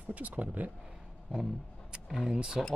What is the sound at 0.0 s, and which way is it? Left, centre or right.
Speech, right.